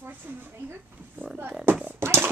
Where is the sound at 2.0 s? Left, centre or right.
Right.